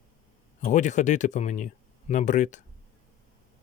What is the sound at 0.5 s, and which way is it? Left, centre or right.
Speech, left.